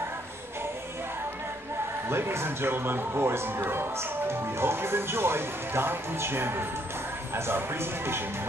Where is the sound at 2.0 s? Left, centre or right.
Right.